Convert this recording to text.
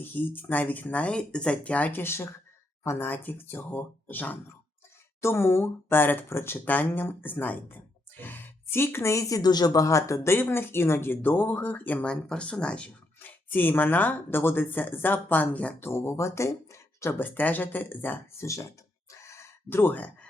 Навіть найзатятіших фанатів цього жанру. Тому перед прочитанням знайте. В цій книзі дуже багато дивних, іноді довгих імен персонажів. Ці імена доводиться запам'ятовувати, щоб стежити за сюжетом. Друге.